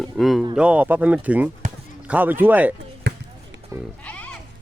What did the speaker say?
ย่อปั๊บให้มันถึง เข้าไปช่วย